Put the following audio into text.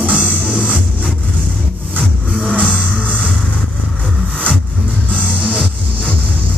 (no speech)